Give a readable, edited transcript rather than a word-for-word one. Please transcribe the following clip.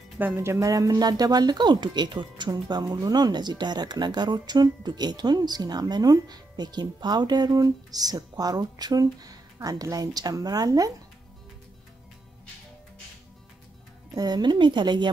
በመጀመሪያ የምናደባልቀው ዱቄቶቹን በሙሉ ነው። እነዚህ ደረቅ ነገሮቹን፣ ዱቄቱን፣ cinnamon ኑን፣ baking powder ኡን፣ ስኳሮቹን አንድ ላይ እንጨምራለን። ምንም የተለየ